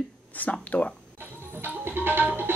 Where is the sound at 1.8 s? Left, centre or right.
Right.